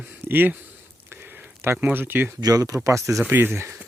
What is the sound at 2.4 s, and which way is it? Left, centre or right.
Speech, right.